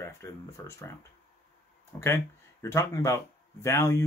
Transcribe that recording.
Drafted in the first round. Okay? You're talking about value.